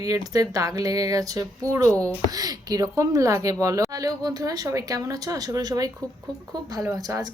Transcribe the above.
পিরিয়ডসের দাগ লেগে গেছে পুরো, কীরকম লাগে বলো? হ্যালো বন্ধুরা, সবাই কেমন আছো? আশা করি সবাই খুব খুব খুব ভালো আছো। আজ।